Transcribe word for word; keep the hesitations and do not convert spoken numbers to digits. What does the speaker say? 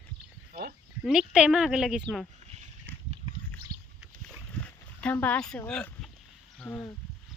हा? निघतंय माग लगेच मग. थांबा असं हो. हम्म.